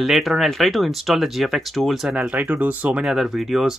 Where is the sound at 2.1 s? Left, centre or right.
Centre.